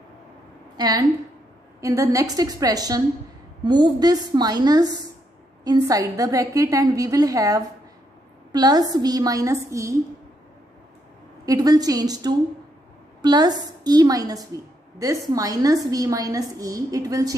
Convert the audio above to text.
And in the next expression, move this minus inside the bracket and we will have plus V minus E. It will change to plus E minus V. This minus V minus E, it will change.